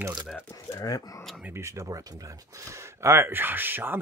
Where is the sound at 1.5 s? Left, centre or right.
Right.